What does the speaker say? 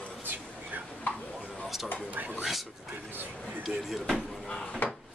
I'll start being more aggressive because he did hit a big runner.